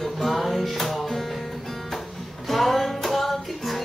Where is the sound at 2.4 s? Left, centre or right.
Centre.